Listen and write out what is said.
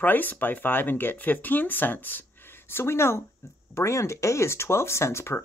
Price, buy 5 and get 15 cents. So we know brand A is 12 cents per